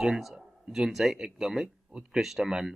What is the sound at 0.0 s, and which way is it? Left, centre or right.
Speech, centre.